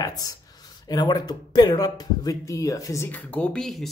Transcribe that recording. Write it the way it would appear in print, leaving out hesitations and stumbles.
And I wanted to pair it up with the Fizik Gobi. You